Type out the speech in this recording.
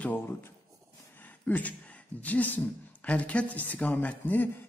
Doğrudur. 3. Cisim hərəkət istiqamətini